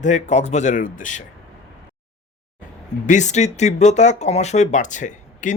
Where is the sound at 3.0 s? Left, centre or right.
Left.